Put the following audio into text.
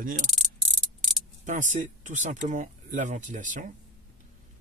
Venir pincer tout simplement la ventilation.